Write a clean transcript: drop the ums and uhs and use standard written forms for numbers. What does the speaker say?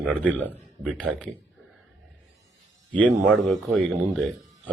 ನಡೆದಿಲ್ಲ, ಬಿಟ್ಟಾಕಿ. ಏನು ಮಾಡಬೇಕೋ ಈಗ ಮುಂದೆ.